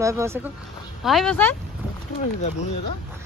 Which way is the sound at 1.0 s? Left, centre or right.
Centre.